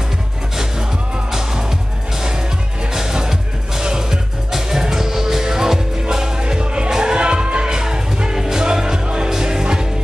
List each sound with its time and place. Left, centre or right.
1.3 s music: centre
6.6 s music: right